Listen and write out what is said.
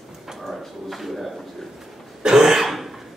All right, so we'll see what happens here.